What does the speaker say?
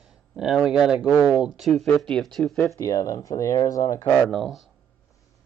Now we got a gold 250 of 250 of him for the Arizona Cardinals.